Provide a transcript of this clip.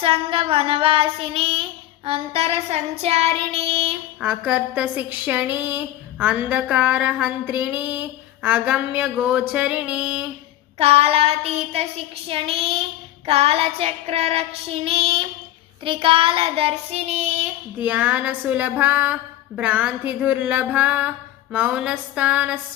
సంగవనవాసిని అంతర సంచారిణి. అకర్త శిక్షణి అంధకారహంత్రిణి అగమ్య గోచరిణి. కాలాతీత శిక్షణి కాలచక్రరక్షిణి త్రికాలదర్శిని. ధ్యాన సులభ భ్రాంతి దుర్లభ మౌనస్థాన.